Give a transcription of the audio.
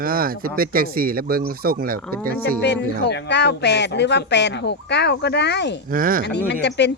สิเป็นจังสี่แล้วเบิ่งส่งแล้วเป็นจัง มันจะสี่ เป็น พี่น้อง 698หรือว่า869ก็ได้ อ่า อันนี้มันจะเป็น